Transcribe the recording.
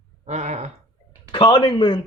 ขอ 10,000